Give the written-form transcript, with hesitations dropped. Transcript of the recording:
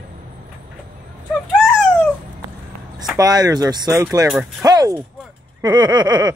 Spiders are so clever. Ho!